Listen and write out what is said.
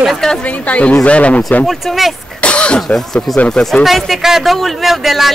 Mulțumesc că ați venit aici. Eliza, la mulți ani. Mulțumesc! Așa, să fii sănătoasă. Asta este cadoul meu de la